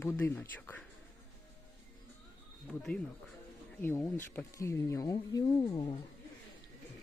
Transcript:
Будиночок. Будинок. І он шпаківні. Ой-о.